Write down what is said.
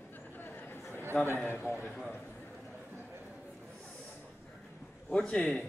Non mais bon, des fois. Ok.